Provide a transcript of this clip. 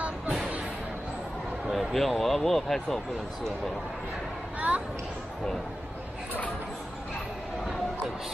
对，不用，我有拍摄，我不能吃，好不好？好。对。